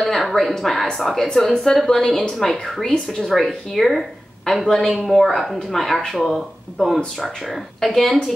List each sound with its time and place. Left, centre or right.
0.0 s a woman's voice: centre